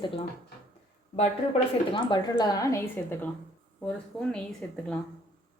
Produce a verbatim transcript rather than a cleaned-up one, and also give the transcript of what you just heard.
சேர்த்துக்கலாம். பட்டர் கூட சேர்த்துக்கலாம். பட்டர் இல்லாதனால நெய் சேர்த்துக்கலாம். ஒரு ஸ்பூன் நெய் சேர்த்துக்கலாம்.